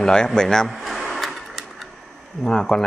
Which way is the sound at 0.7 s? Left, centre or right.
Centre.